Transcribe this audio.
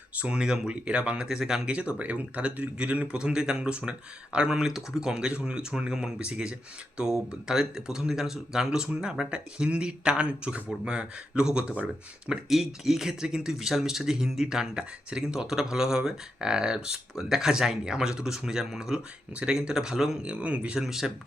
সোনু নিগম বলি, এরা বাংলাতে এসে গান গেয়েছে তো, এবং তাদের যদি আপনি প্রথম দিকে গানগুলো শোনেন, আরমান মালিক তো খুবই কম গেয়েছে, সোনু নিগম অনেক বেশি গেয়েছে। তো তাদের প্রথম দিকে গানগুলো শুনলে না আপনার একটা হিন্দি টান চোখে পড়বে, লক্ষ্য করতে পারবেন। বাট এই ক্ষেত্রে কিন্তু বিশাল মিশ্রার যে হিন্দি টানটা সেটা কিন্তু অতটা ভালোভাবে দেখা যায়নি আমার যতটুকু শুনে যা মনে হলো। এবং সেটা কিন্তু একটা ভালো, এবং বিশাল মিশ্রা।